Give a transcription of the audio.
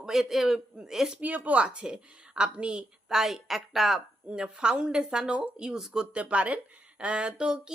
এসপিএফও আছে। আপনি তাই একটা ফাউন্ডেশানও ইউজ করতে পারেন। তো কি।